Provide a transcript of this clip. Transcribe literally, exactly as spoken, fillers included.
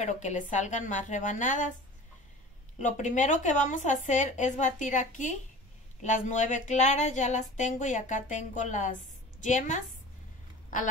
Pero que les salgan más rebanadas. Lo primero que vamos a hacer es batir aquí las nueve claras, ya las tengo, y acá tengo las yemas. A